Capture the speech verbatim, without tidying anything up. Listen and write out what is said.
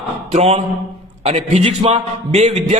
ત્રણ અને ફિઝિક્સમાં બે વિદ્યાર્થી.